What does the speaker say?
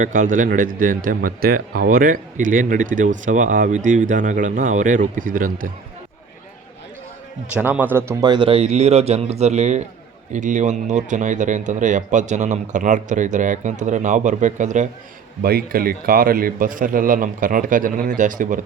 ಕಾಲದಲ್ಲೇ ನಡೆದಿದೆ ಅಂತೆ. ಮತ್ತು ಅವರೇ ಇಲ್ಲೇನು ನಡೀತಿದೆ ಉತ್ಸವ, ಆ ವಿಧಿ ವಿಧಾನಗಳನ್ನು ಅವರೇ ರೂಪಿಸಿದ್ರಂತೆ. ಜನ ಮಾತ್ರ ತುಂಬ ಇದ್ದಾರೆ. ಇಲ್ಲಿರೋ ಜನರಲ್ಲಿ ಇಲ್ಲಿ ಒಂದು 100 ಜನ ಇದ್ದಾರೆ ಅಂತಂದರೆ 70 ಜನ ನಮ್ಮ ಕರ್ನಾಟಕದವರೇ ಇದ್ದಾರೆ. ಯಾಕಂತಂದರೆ ನಾವು ಬರಬೇಕಾದ್ರೆ ಬೈಕಲ್ಲಿ, ಕಾರಲ್ಲಿ, ಬಸ್ಸಲ್ಲೆಲ್ಲ ನಮ್ಮ ಕರ್ನಾಟಕ ಜನನೇ ಜಾಸ್ತಿ ಬರ್ತಾರೆ.